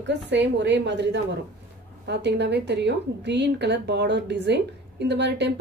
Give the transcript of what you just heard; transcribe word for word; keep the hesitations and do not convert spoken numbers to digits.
Same ஒரே மாதிரி தான் வரும். பார்த்தீங்கன்னாவே தெரியும், green colour border design. இந்த மாதிரி டெம்பிள்.